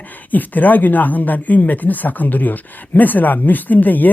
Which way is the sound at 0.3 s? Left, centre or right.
Left.